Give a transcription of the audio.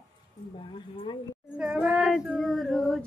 बहांगी। सूरज।